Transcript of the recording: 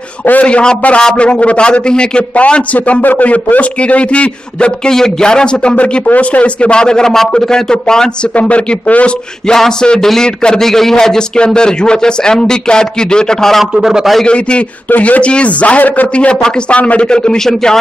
और यहां पर आप लोगों को बता देते हैं कि 5 सितंबर को यह पोस्ट की गई थी, जबकि ये 11 सितंबर की पोस्ट है। इसके बाद अगर हम आपको दिखाएं तो 5 सितंबर की पोस्ट यहां से डिलीट कर दी गई है, जिसके अंदर UHS MDCAT की डेट 18 अक्टूबर बताई गई थी। तो यह चीज जाहिर करती है पाकिस्तान मेडिकल कमीशन के।